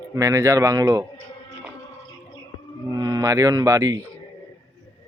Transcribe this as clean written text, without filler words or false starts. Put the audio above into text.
Manager bungalow, Marion বাড়ি।